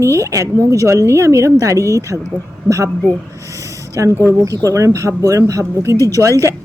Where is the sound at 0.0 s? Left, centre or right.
Right.